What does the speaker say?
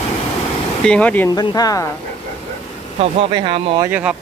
พี่หัวดินเพิ่นพา พ่อไปหาหมออยู่ครับ